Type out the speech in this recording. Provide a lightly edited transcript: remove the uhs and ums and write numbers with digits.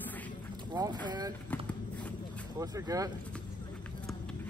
Long hand. Closer, good.